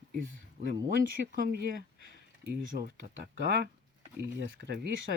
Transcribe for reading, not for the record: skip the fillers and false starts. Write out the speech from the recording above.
Із лимончиком є, і жовта така, і яскравіша.